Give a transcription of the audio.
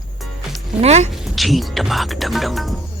ના. જીન ટપાક ડમ ડમ.